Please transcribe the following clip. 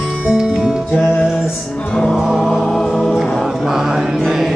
You just call out my name.